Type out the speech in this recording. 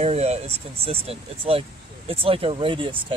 Area is consistent. It's like a radius type.